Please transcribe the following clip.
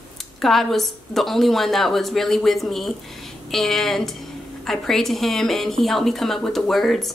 God was the only one that was really with me, and I prayed to him and he helped me come up with the words.